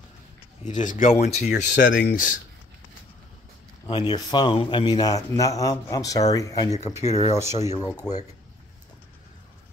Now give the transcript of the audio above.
You just go into your settings on your phone. I mean, I'm sorry, on your computer. I'll show you real quick.